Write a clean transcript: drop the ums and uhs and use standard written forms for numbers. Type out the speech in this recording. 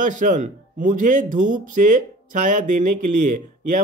सन, मुझे धूप से छाया देने के लिए, या।